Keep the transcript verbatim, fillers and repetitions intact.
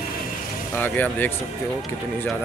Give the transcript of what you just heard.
आगे आप देख सकते हो कितनी ज़्यादा।